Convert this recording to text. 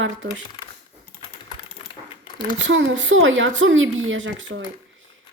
Bartuś. No co, no soja, co mnie bijesz jak soj?